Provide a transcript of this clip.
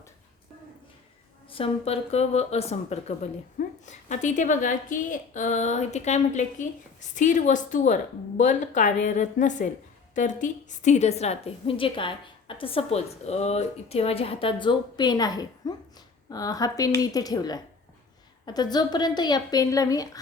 संपर्क व असंपर्क बले. आता इथे बघा की इथे काय म्हटलं की स्थिर वस्तूवर बल कार्यरत नसेल तर ती स्थिरच राहते. म्हणजे काय? आता सपोज इथे माझ्या हातात जो पेन आहे, हा पेन मी इथे ठेवला आहे. आता जोपर्यंत या पेनला मी